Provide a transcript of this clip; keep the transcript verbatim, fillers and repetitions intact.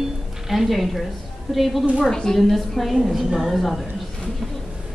And dangerous, but able to work within this plane as well as others.